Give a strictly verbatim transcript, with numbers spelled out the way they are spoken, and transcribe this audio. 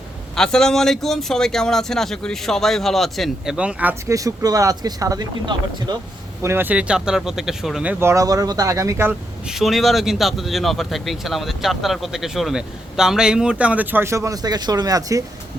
আসসালামু আলাইকুম, সবাই কেমন আছেন? আশা করি সবাই ভালো আছেন। এবং আজকে শুক্রবার, আজকে সারাদিন কিন্তু অফার ছিল পূর্ণিমাসের এই চারতলার প্রত্যেকটা শোরুমে। বরাবরের মতো আগামীকাল শনিবারও কিন্তু আপনাদের জন্য অফার থাকবে ইনশাআল্লাহ আমাদের চারতলার প্রত্যেকটা শোরুমে। তো আমরা এই মুহূর্তে আমাদের ছয়শো পঞ্চাশ টাকার শোরুমে আছি।